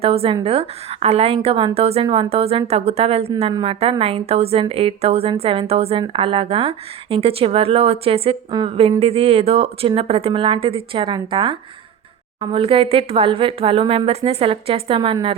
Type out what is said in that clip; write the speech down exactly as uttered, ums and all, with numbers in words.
Thousand అలా ఇంకా one thousand one thousand తగ్గుతా వెళ్తుంది అనమాట. Nine thousand, eight thousand, seven thousand అలాగా. ఇంకా చివరిలో వచ్చేసి వెండిది ఏదో చిన్న ప్రతిమ లాంటిది ఇచ్చారంట. మామూలుగా అయితే ట్వెల్వ్ ట్వెల్వ్ మెంబర్స్ని సెలెక్ట్ చేస్తామన్నారు.